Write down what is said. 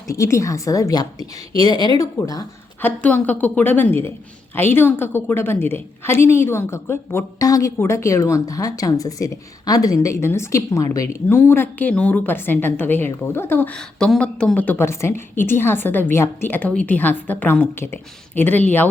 ಇತಿಹಾಸದ ವ್ಯಾಪ್ತಿ, ಇದು ಎರಡು ಕೂಡ 10 ಅಂಕಕ್ಕೂ ಕೂಡ ಬಂದಿದೆ, 5 ಅಂಕಕ್ಕೂ ಕೂಡ ಬಂದಿದೆ, 15 ಅಂಕಕ್ಕೂ ಒಟ್ಟಾಗಿ ಕೂಡ ಕೇಳುವಂತಹ ಚಾನ್ಸಸ್ ಇದೆ. ಆದ್ದರಿಂದ ಇದನ್ನು ಸ್ಕಿಪ್ ಮಾಡಬೇಡಿ. 100ಕ್ಕೆ 100% ಅಂತವೇ ಹೇಳ್ಬೋದು, ಅಥವಾ 99% ಇತಿಹಾಸದ ವ್ಯಾಪ್ತಿ ಅಥವಾ ಇತಿಹಾಸದ ಪ್ರಾಮುಖ್ಯತೆ. ಇದರಲ್ಲಿ ಯಾವ.